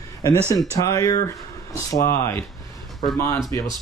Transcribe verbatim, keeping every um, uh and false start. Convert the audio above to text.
And this entire slide reminds me of a